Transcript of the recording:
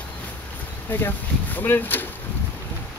There you go. Coming in.